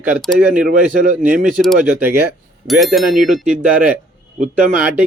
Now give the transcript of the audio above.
ಕರ್ತವ್ಯ ನಿರ್ವಹಿಸಲು ನೇಮಿಸಿರುವ ಜೊತೆಗೆ ವೇತನ ನೀಡುತ್ತಿದ್ದಾರೆ. ಉತ್ತಮ ಆಟಿಕೆ.